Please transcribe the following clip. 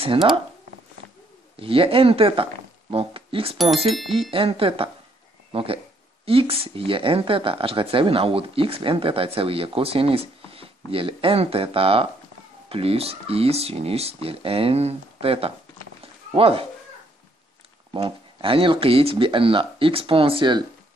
هنا هي n thêta، donc exponentielle i n thêta. Donc x هي n thêta، اش غتساوي؟ نعوض x ب n thêta، تساوي هي cosinus ديال n thêta plus i sinus ديال n thêta. واضح؟ Donc هاني لقيت بان exponentielle.